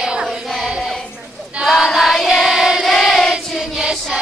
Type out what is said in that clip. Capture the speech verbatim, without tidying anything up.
Oi mele, dar la ele.